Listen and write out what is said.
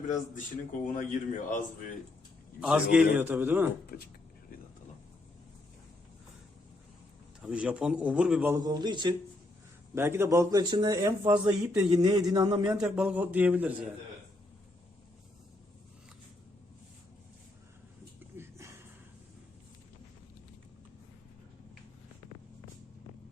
Biraz dişinin kovuğuna girmiyor. Az bir şey oluyor. Az geliyor tabii, değil mi? Hoppacık. Şurayı da atalım. Tabii Japon obur bir balık olduğu için belki de balıklar içinde en fazla yiyip de ne yediğini anlamayan tek balık diyebiliriz yani. Evet.